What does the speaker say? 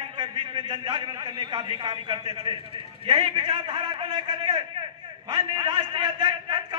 के बीच में जन जागरण करने का भी काम करते थे। यही विचारधारा को लेकर के माननीय राष्ट्रीय अध्यक्ष।